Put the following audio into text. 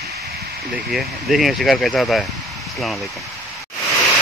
देखिए, देखेंगे शिकार कैसा होता है। अस्सलाम वालेकुम।